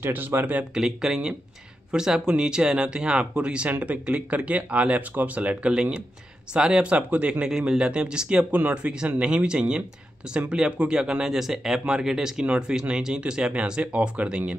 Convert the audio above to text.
Status bar पे आप click करेंगे, फिर से आपको नीचे आना है तो यहाँ आपको रिसेंट पे क्लिक करके ऑल ऐप्स को आप सेलेक्ट कर लेंगे। सारे ऐप्स आपको देखने के लिए मिल जाते हैं। जिसकी आपको नोटिफिकेशन नहीं भी चाहिए तो सिंपली आपको क्या करना है, जैसे ऐप मार्केट है इसकी नोटिफिकेशन नहीं चाहिए तो इसे आप यहाँ से ऑफ कर देंगे।